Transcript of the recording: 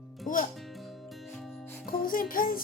우와, 곰순이.